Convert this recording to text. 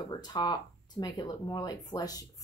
Over top to make it look more like flesh.